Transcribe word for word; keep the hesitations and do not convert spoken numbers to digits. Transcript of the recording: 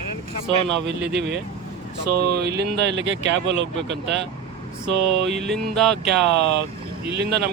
So ನಾವು ಇಲ್ಲಿದ್ದೀವಿ. So ಇಲ್ಲಿಂದ ಇಲ್ಲಿಗೆ ಕ್ಯಾಬಲ್ಲಿ ಹೋಗ್ಬೇಕಂತೆ. ಸೊ ಇಲ್ಲಿಂದ ಕ್ಯಾ ಇಲ್ಲಿಂದ ನಮ್ಗೆ.